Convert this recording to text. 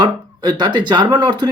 তাতে জার্মান অর্থনীতি।